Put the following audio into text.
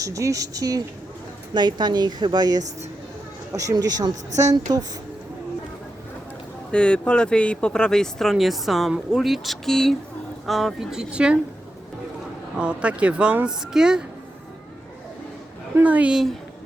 30, najtaniej chyba jest 80 centów. Po lewej i po prawej stronie są uliczki. O, widzicie? O, takie wąskie. No i